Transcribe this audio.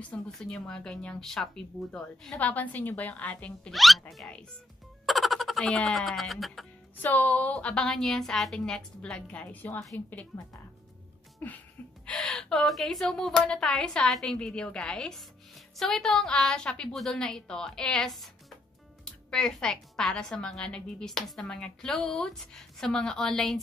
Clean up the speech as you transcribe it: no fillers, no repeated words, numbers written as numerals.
Gustong gusto niyo yung mga ganyang Shopee budol. Napapansin niyo ba yung ating pilik mata, guys? Ayan. So, abangan niyo yan sa ating next vlog, guys. Yung aking pilik mata. Okay, so move on na tayo sa ating video, guys. So, itong Shopee budol na ito is perfect para sa mga nagbi-business ng mga clothes, sa mga online